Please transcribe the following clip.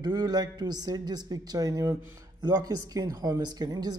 Do you like to set this picture in your lock screen, home screen? In this